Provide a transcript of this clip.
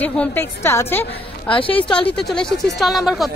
যে হোমটেক্সটা আছে সেই স্টলটিতে চলে এসেছি। স্টল নাম্বার কত?